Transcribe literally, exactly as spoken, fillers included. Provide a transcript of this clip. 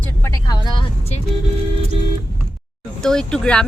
চটপটে খাওয়া দাওয়া হচ্ছে। তো একটু গ্রাম।